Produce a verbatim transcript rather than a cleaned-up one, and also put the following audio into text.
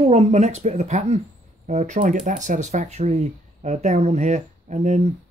Draw on my next bit of the pattern, uh, try and get that satisfactorily uh, down on here, and then